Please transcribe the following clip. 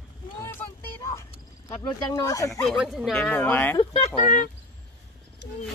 ขับรถจังนอนคนปีกมันสิหนาว ยายหมวยผม